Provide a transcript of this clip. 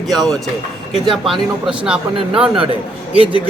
જગ્યાઓ છે કે જ્યાં પાણીનો પ્રશ્ન આપણને ન નડે એ જગ્યા.